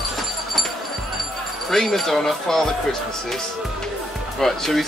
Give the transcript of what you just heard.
Prima Donna, Father Christmas this. Right, shall we